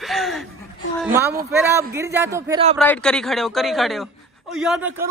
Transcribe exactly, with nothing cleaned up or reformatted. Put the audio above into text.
मामू फिर आप गिर जाते हो, फिर आप राइट करी खड़े हो, करी खड़े हो। ओ यार मैं करूं।